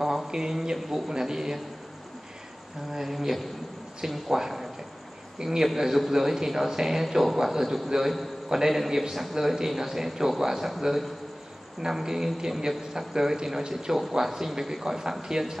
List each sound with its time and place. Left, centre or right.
0.3 s a man's voice: centre
2.9 s a man's voice: centre